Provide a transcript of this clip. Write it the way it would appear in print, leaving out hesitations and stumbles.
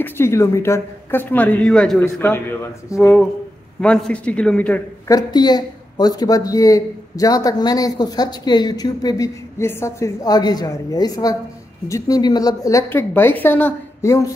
60 kilometre customer review है जो इसका, वो 160 किलोमीटर करती है। और उसके बाद ये जहाँ तक मैंने इसको सर्च किया यूट्यूब पे भी, ये सबसे आगे जा रही है इस वक्त। जितनी भी मतलब इलेक्ट्रिक बाइक्स है ना, ये उन।